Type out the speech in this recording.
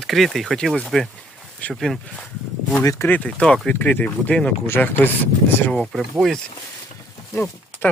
Відкритий, хотілося б, щоб він був відкритий. Так, відкритий будинок, вже хтось зірвав прибоєць. Ну, та.